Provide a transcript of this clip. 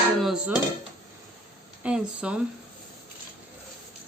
Maydanozu en son.